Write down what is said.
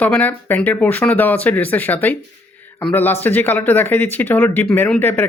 হবে না, প্যান্টের পোর্শনও দেওয়া আছে ড্রেসের সাথেই। আমরা লাস্টে যে কালারটা দেখাই দিচ্ছি এটা হলো ডিপ মেরুন টাইপের।